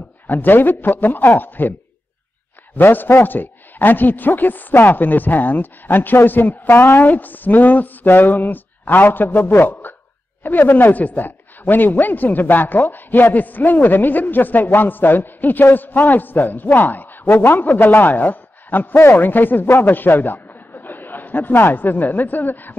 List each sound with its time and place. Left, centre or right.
0.3 s a man's voice: left
2.8 s a man's voice: left